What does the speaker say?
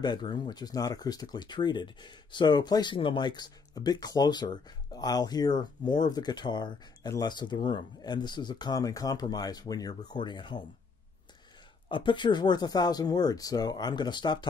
Bedroom, which is not acoustically treated, so placing the mics a bit closer, I'll hear more of the guitar and less of the room. And this is a common compromise when you're recording at home. A picture is worth 1,000 words, so I'm going to stop